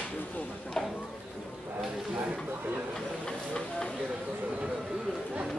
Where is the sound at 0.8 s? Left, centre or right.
Centre.